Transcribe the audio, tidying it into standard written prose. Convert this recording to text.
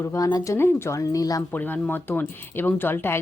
আনার জন্য জল নিলাম পরিমাণ মতন, এবং জলটা।